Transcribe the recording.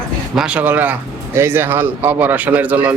মা সকলরা এই যে এখন অপারেশনের জন্য।